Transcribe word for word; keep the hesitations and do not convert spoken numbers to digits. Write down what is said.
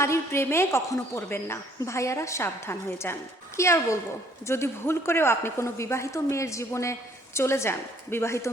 নারীর প্রেমে কখনো পড়বেন না ভাইয়ারা, সাবধান হয়ে যান। কি আর বলবো, যদি ভুল করেও আপনি কোনো বিবাহিত মেয়ের জীবনে চলে যান, বিবাহিত।